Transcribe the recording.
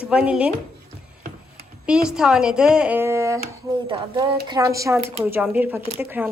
Vanilin. Bir tane de neydi adı? Krem şanti koyacağım. Bir pakette krem.